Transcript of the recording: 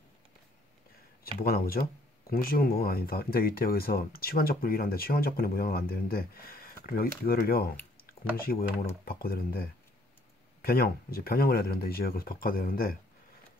이제 뭐가 나오죠? 공식은 뭐 아니다. 근데 이때 여기서 치환적분이란데 치환적분의 모양은 안 되는데, 그럼 여기 이거를요 공식 모양으로 바꿔야 되는데, 이제 변형을 해야 되는데, 이제 여기서 바꿔야 되는데.